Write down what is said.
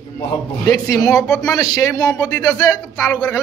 দেখছি মহব্বত মানে সেই মহব্বত দিতেছে, চালু করে।